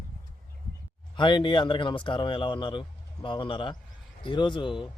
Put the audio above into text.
Hi అండి, అందరికీ నమస్కారం. ఎలా ఉన్నారు? బాగున్నారా? ఈరోజు